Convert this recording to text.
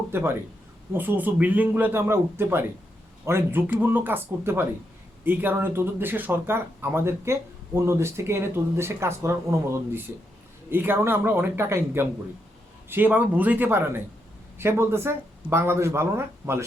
করতে পারি, উঁচু উঁচু বিল্ডিংগুলোতে আমরা উঠতে পারি, অনেক ঝুঁকিপূর্ণ কাজ করতে পারি। এই কারণে তোদের দেশের সরকার আমাদেরকে অন্য দেশ থেকে এনে তোদের দেশে কাজ করার অনুমোদন দিছে। এই কারণে আমরা অনেক টাকা ইনকাম করি। সে এভাবে বুঝাইতে পারে নাই। সে বলতেছে বাংলাদেশ ভালো না, মালয়েশিয়া।